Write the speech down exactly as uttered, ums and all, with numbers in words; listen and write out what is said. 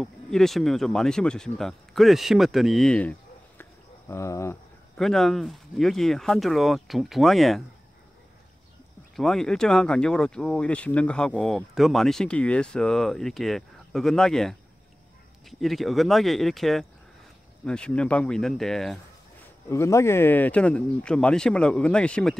이래 심으면 좀 많이 심을 수 있습니다. 그래 심었더니 어, 그냥 여기 한 줄로 중, 중앙에 중앙에 일정한 간격으로 쭉 이렇게 심는 거 하고, 더 많이 심기 위해서 이렇게 어긋나게 이렇게 어긋나게 이렇게 심는 방법이 있는데, 어긋나게 저는 좀 많이 심으려고 어긋나게 심었더니.